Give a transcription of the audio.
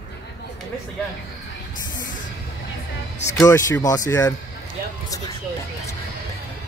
I missed again. Skill issue, Mossy Head. Yep, it's a big skill issue.